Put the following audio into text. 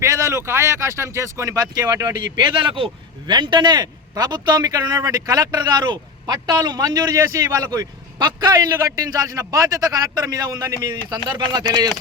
పేదలు కాయ కష్టం చేసుకొని బతికేటువంటి ఈ పేదలకు వెంటనే ప్రభుత్వం ఇక్కడ ఉన్నటువంటి కలెక్టర్ గారు పట్టాలు మంజూరు చేసి వాళ్ళకు పక్కా ఇల్లు కట్టించాల్సిన బాధ్యత కలెక్టర్ మీద ఉందని మీ ఈ సందర్భంగా తెలియజేస్తున్నాను.